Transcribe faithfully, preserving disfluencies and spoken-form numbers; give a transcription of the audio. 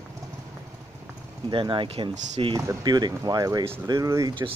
Then I can see the building right away. It's literally just